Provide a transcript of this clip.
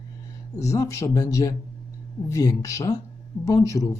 Zawsze będzie większe bądź równe.